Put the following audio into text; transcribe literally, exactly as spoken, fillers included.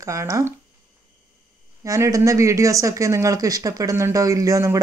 കാണാം. ഞാനിടുന്ന വീഡിയോസൊക്കെ നിങ്ങൾക്ക് ഇഷ്ടപ്പെടുന്നുണ്ടോ ഇല്ലയോ എന്നും കൂടെ.